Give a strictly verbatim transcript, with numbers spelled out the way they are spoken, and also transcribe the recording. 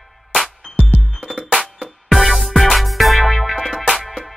(no speech)